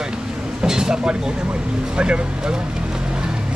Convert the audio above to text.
300你无点买，还叫来讲。